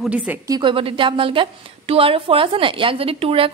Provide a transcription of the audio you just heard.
সুধিছে। কি কৰিব তেতিয়া আপোনালোকে? 2 আৰু 4 আছে নে? ইয়াক যদি 2ৰে।